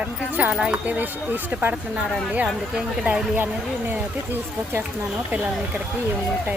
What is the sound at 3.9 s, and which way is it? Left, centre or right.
Speech, right.